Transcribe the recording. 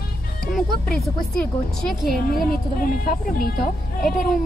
Comunque ho preso queste gocce che me le metto dove mi fa prurito e per un